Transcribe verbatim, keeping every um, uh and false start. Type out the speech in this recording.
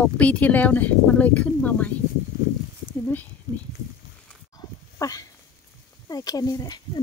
อกปีที่แล้วเนี่ยมันเลยขึ้นมาใหม่ เห็นไหมนี่ ไป ได้แค่นี้แหละ